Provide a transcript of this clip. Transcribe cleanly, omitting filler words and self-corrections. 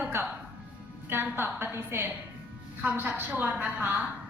ยวกับ การตอบปฏิเสธคำชักชวนนะคะ